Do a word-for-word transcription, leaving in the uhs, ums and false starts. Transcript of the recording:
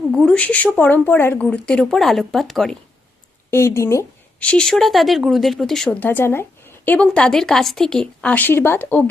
গুরু শিষ্য পরম্পরার গুরুত্বের উপর আলোকপাত করে। এই দিনে শিষ্যরা তাদের গুরুদের প্রতি শ্রদ্ধা জানায় এবং তাদের কাছ থেকে আশীর্বাদ ও।